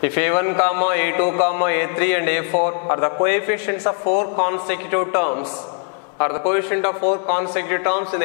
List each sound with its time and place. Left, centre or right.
0.0 s speech: centre